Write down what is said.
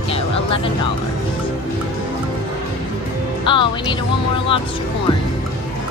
Go, $11. Oh, we needed one more lobster corn.